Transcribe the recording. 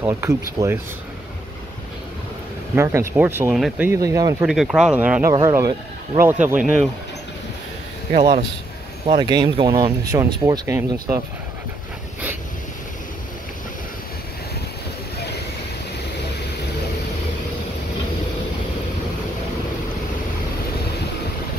Called Coop's Place. American Sports Saloon. They usually having a pretty good crowd in there. I never heard of it. Relatively new. They got a lot of games going on, showing sports games and stuff.